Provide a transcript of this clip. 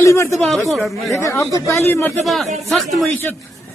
पहली मर्तबा आपको, लेकिन आपको पहली मर्तबा सख्त मईशत।